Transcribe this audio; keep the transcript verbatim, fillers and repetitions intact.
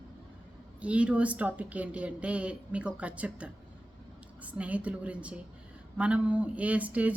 ఈరోజు టాపిక్ ఏంటి అంటే, మీకు ఒక కథ చెప్తాను స్నేహితుల గురించి. మనము ఏ స్టేజ్.